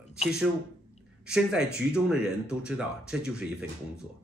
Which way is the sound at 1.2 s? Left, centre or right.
Centre.